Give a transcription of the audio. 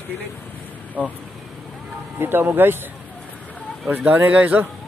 Oh. Kita mo, guys. Tapos dani, guys, oh.